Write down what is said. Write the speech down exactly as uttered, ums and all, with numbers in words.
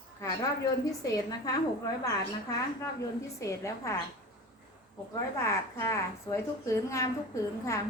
ค่ะ รอบโยนพิเศษนะคะหกร้อยบาทนะคะ รอบโยนพิเศษแล้วค่ะ หกร้อยบาทค่ะ สวยทุกผืนงามทุกผืนค่ะ